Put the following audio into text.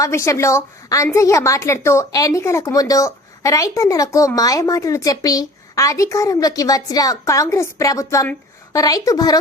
సమావేశంలో అంజయ్య మాట్లాడుతూ ఎన్నికలకు ముందు రైతన్నలకు మాయమాటలు చెప్పి అధికారంలోకి వచ్చిన కాంగ్రెస్ ప్రభుత్వం రైతు భరోసా.